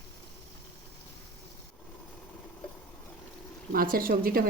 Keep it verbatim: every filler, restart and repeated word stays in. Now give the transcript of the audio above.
মাছের সবজিটা।